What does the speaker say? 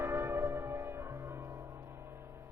(no speech)